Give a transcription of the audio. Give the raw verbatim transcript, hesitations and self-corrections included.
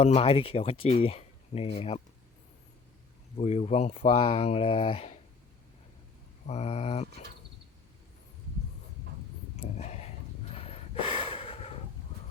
ต้นไม้ที่เขียวขจี นี่ครับ วิวฟางๆเลย ว้าบ